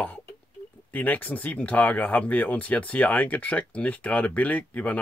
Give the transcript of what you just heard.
Die nächsten 7 Tage haben wir uns jetzt hier eingecheckt, nicht gerade billig.